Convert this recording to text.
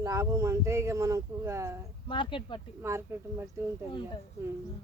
లాభం అంటే ఇక మనకు మార్కెట్ బట్టి. మార్కెట్ బట్టి ఉంటుంది ఇక.